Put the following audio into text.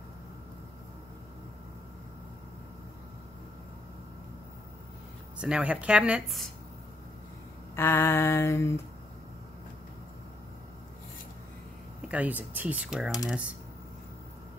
So now we have cabinets, and I think I'll use a T-square on this.